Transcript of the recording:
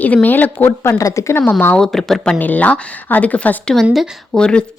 இது மேலே கோட் பண்ணுறதுக்கு நம்ம மாவு ப்ரிப்பேர் பண்ணிடலாம். அதுக்கு ஃபஸ்ட்டு வந்து ஒரு